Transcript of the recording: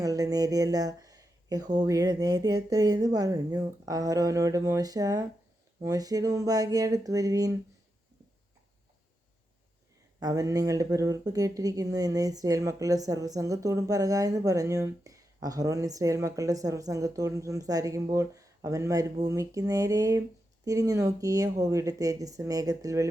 നിങ്ങളുടെ നേരെയല്ല, യഹോവയുടെ നേരെ അത്രയെന്ന് പറഞ്ഞു. അഹറോനോട് മോശയുടെ മുമ്പാകെ അടുത്തു വരുവീൻ, അവൻ നിങ്ങളുടെ പിറുപിറുപ്പ് കേട്ടിരിക്കുന്നു എന്ന് ഇസ്രായേൽ മക്കളുടെ സർവ്വസംഘത്തോടും പറക എന്ന് പറഞ്ഞു. അഹറോൻ ഇസ്രായേൽ മക്കളുടെ സർവ്വസംഘത്തോടും സംസാരിക്കുമ്പോൾ അവൻ മരുഭൂമിക്ക് നേരെ തിരിഞ്ഞു നോക്കി യഹോവയുടെ തേജസ് മേഘത്തിൽ.